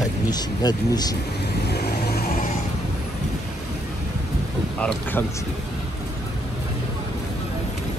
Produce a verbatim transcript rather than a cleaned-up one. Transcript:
Mad mission, mad mission. Arab country.